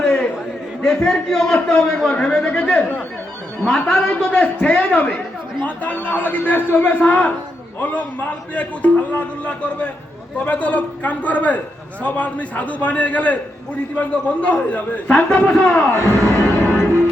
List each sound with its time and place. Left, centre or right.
0.0 s chatter: centre
0.8 s a man's voice: centre
3.8 s a man's voice: centre
16.3 s music: left